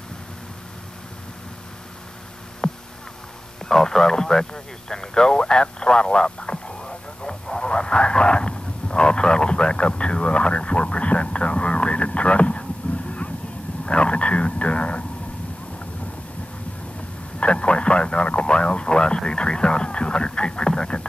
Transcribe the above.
All throttles back. Houston, go at throttle up. All throttles back up to 104% of rated thrust. Altitude 10.5 nautical miles, velocity 3,200 feet per second.